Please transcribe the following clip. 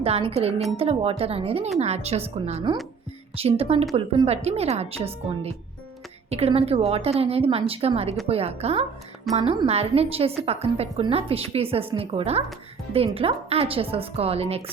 దానికి రెండింతల వాటర్ అనేది నేను యాడ్ చేసుకున్నాను. చింతపండు పులుపుని బట్టి మీరు యాడ్ చేసుకోండి. ఇక్కడ మనకి వాటర్ అనేది మంచిగా మరిగిపోయాక మనం మ్యారినేట్ చేసి పక్కన పెట్టుకున్న ఫిష్ పీసెస్ని కూడా దీంట్లో యాడ్ చేసేసుకోవాలి. నెక్స్ట్.